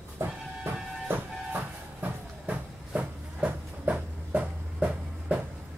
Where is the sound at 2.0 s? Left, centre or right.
Right.